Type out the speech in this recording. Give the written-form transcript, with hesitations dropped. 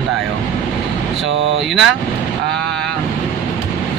Tayo. So, yun na.